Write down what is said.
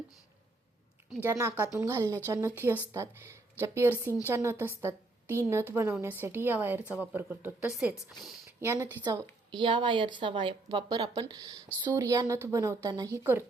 ज्या नाकातून घालण्याच्या नथी असतात, ज्या पिअर्सिंगच्या नथ असतात, ती नथ बनवण्यासाठी या वायरचा वापर करतो. तसेच या वायरचा वापर आपण सूर्या नथ बनवतानाही करतो.